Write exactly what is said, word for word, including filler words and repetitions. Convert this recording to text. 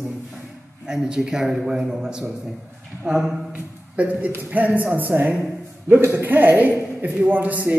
and energy carried away and all that sort of thing. Um, but it depends on saying, look at the K if you want to see.